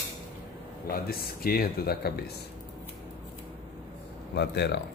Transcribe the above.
Lado esquerdo da cabeça. Lateral.